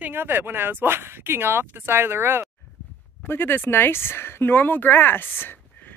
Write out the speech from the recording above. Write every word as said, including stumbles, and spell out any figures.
Of it when I was walking off the side of the road. Look at this nice normal grass.